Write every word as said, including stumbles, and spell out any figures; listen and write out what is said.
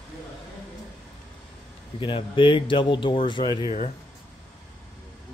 You can have big double doors right here.